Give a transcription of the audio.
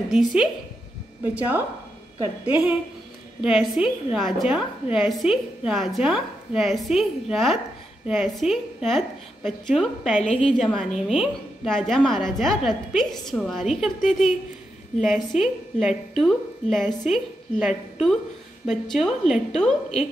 सर्दी से बचाव करते हैं। र से राजा, र से राजा, र से रथ, र से रथ। बच्चों, पहले के ज़माने में राजा महाराजा रथ पे सवारी करते थे। ल से लट्टू, ल से लट्टू। बच्चों, लट्टू एक।